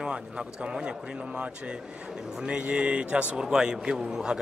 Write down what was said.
Wanyu ntabwo twamubonye kuri ino match, imvune ye cyangwa se uburwayi bwe buhagaze.